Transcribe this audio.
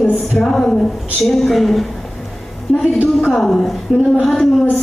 Справами, вчинками, навіть думками ми намагатимемося.